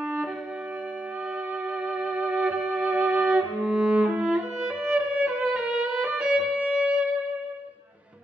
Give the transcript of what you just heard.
(no speech)